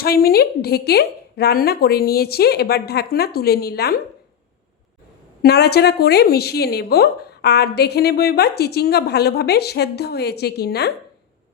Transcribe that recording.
6 minute ঢেকে রান্না করে নিয়েছি। এবার ঢাকনা তুলে নিলাম। নাড়াচাড়া করে মিশিয়ে নেব আর দেখে নেব এবার চিচিঙ্গা ভালোভাবে সেদ্ধ হয়েছে কিনা।